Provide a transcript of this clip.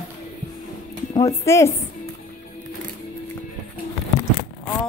What's this? Oh.